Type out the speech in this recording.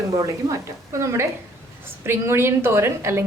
ബൗളിലേക്ക് മാറ്റാം. അപ്പോൾ നമ്മുടെ സ്പ്രിംഗ് ഒണിയൻ തോരൻ അല്ലെങ്കിൽ